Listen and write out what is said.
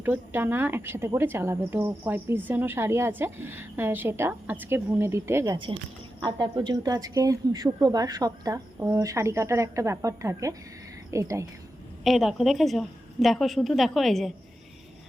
দুটো টানা একসাথে করে চালাবে। তো কয় পিস যেন শাড়ি আছে, সেটা আজকে বুনে দিতে গেছে। আর তারপর যেহেতু আজকে শুক্রবার সপ্তাহ, শাড়ি কাটার একটা ব্যাপার থাকে, এটাই। এই দেখো, দেখেছো? দেখো শুধু দেখো, এই যে।